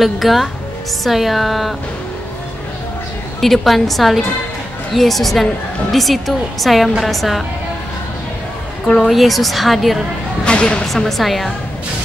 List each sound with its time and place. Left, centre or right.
0.0 s a woman's voice: centre
3.3 s a woman's voice: centre
9.0 s a woman's voice: centre
10.4 s speech: left
10.9 s a woman's voice: centre